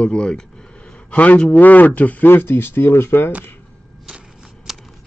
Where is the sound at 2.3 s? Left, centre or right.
Left.